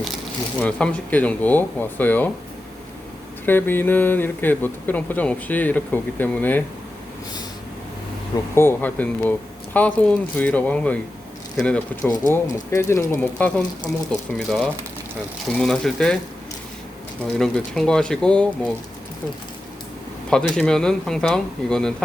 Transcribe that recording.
30개 정도 왔어요. 트레비는 이렇게 뭐 특별한 포장 없이 이렇게 오기 때문에 그렇고, 하여튼 뭐 파손주의라고 항상 걔네들 붙여오고, 뭐 깨지는 거 뭐 파손 아무것도 없습니다. 주문하실 때 이런 게 참고하시고, 뭐 받으시면은 항상 이거는.